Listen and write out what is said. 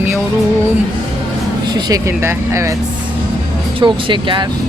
Bilmiyorum. Şu şekilde, evet. Çok şeker.